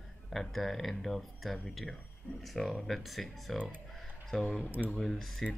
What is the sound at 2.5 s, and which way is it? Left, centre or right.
Speech, centre.